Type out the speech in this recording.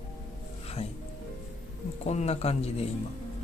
はい。こんな感じで今。